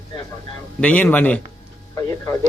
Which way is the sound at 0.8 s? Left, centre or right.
Centre.